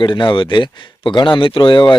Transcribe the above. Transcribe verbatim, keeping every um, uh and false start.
ના વધે. પણ ઘણા મિત્રો એવા.